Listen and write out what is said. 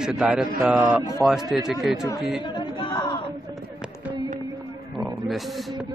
طارق ته خواست دی چې کیچ وکړي او مس.